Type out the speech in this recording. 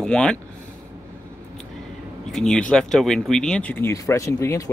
Want. You can use leftover ingredients. You can use fresh ingredients.